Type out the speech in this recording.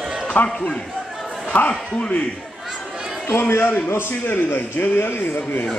ქართული. ქართული. ტომი არის ნოსინელი და ჯერი არის რა ქვია.